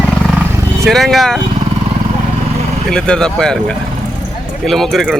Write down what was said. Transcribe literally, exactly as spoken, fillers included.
శ్రీరంగా వీళ్ళిద్దరు తప్పయ్యారు. ఇంకా వీళ్ళు ముగ్గురు ఇక్కడ.